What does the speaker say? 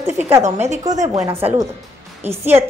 Certificado médico de buena salud. Y 7.